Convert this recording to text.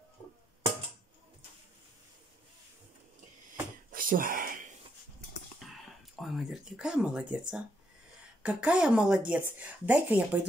Все. Ой, мои дорогие, какая молодец, а? Какая молодец. Дай-ка я пойду.